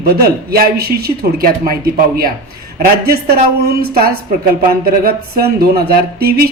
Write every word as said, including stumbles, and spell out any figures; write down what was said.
बदल याविषयीची थोडक्यात माहिती पाहूया. राज्यस्तरावरून स्टार्स प्रकल्पांतर्गत सन दोन हजार तेवीस.